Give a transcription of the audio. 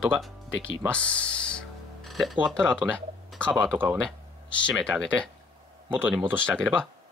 とができます。で、終わったらあとね、カバーとかをね、閉めてあげて、元に戻してあげれば。